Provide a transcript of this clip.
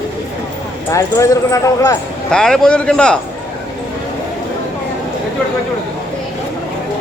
താഴത്ത് പോയി തീർക്കണ്ട മക്കളെ. താഴെ പോയി എടുക്കണ്ട.